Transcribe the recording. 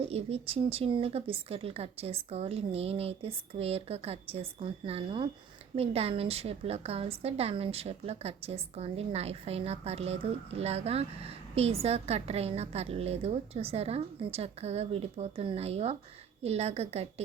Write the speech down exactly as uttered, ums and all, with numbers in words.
ఇవి చిన్న చిన్నగా బిస్కెట్లు కట్ చేసుకోవాలి. నేనైతే స్క్వేర్గా కట్ చేసుకుంటున్నాను. మీకు డైమండ్ షేప్లో కావాల్సితే డైమండ్ షేప్లో కట్ చేసుకోండి. నైఫ్ అయినా పర్లేదు, ఇలాగా పిజ్జా కట్టర్ అయినా పర్లేదు. చూసారా ఎంత చక్కగా విడిపోతున్నాయో. ఇలాగ గట్టి.